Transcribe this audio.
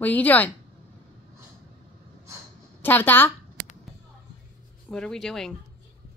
What are you doing? Tabitha? What are we doing?